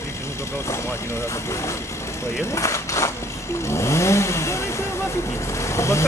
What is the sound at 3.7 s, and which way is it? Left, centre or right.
Speech, left.